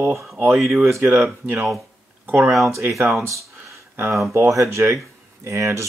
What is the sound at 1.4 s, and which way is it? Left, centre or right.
Speech, right.